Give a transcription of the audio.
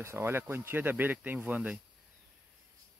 Pessoal, olha a quantia de abelha que tem voando aí.